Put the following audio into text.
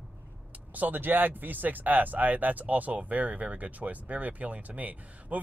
So the Jag V6S, that's also a very, very good choice. Very appealing to me.